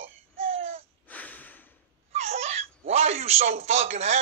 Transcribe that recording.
Why are you so fucking happy?